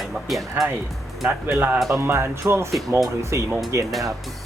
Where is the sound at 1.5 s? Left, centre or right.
Right.